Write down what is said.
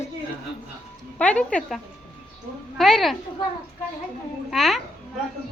पाय दुखतात का? होय र? हा.